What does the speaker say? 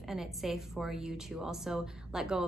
And it's safe for you to also let go.